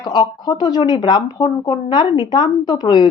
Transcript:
অক্ষতযোনি ব্রাহ্মণ কন্যার নিতান্ত প্রয়োজন।